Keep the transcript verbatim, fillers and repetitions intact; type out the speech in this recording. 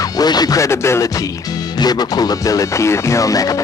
Where's your credibility? Lyrical ability is nil next to